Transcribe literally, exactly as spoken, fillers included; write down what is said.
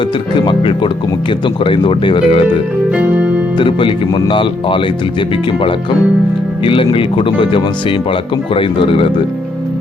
ஜெபத்திற்கு மக்கள் கொடுக்கும் முக்கியத்துவம் குறைந்து கொண்டே வருகிறது. திருப்பலிக்கு முன்னால் ஆலயத்தில் ஜெபிக்கும் பழக்கம், இல்லங்களில் குடும்ப ஜெபம் செய்யும் பழக்கம் குறைந்து வருகிறது.